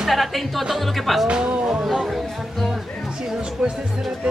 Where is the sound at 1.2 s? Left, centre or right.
Centre.